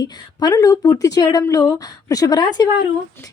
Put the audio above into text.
పనులు పూర్తి చేయడంలో వృషభ రాశి వారు.